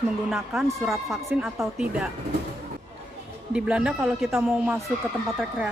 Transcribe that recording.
Menggunakan surat vaksin atau tidak. Di Belanda kalau kita mau masuk ke tempat rekreasi